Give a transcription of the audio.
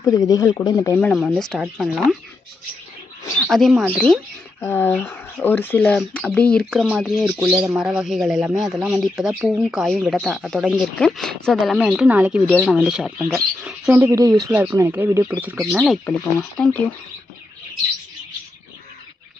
புது விதைகள் கூட இந்த டைமில் நம்ம வந்து ஸ்டார்ட் பண்ணலாம். அதே மாதிரி ஒரு சில அப்படியே இருக்கிற மாதிரியே இருக்கும் இல்லையா அந்த மர வகைகள் எல்லாமே, அதெல்லாம் வந்து இப்போ தான் பூவும் காயும் விட தொடங்கியிருக்கு. ஸோ அதெல்லாமே வந்துட்டு நாளைக்கு வீடியோவில் நான் வந்து ஷேர் பண்ணுறேன். ஸோ இந்த வீடியோ யூஸ்ஃபுல்லாக இருக்கும்னு நினைக்கிறேன். வீடியோ பிடிச்சிருக்கு அப்படின்னா லைக் பண்ணிக்கோங்க. Thank you.